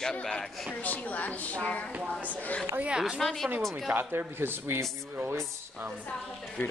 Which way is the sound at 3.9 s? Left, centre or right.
Right.